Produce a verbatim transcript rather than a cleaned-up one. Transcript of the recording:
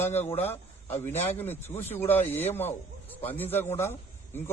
కూడా ఆ వినాయకుని చూసి కూడా ఏం స్పందించకుండా ఇంకో.